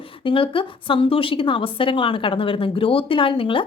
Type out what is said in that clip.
നിങ്ങൾക്ക് സന്തോഷിക്കുന്ന അവസരങ്ങളാണ് കടന്നു വരുന്നത്. ഗ്രോത്തിലായാലും നിങ്ങൾ.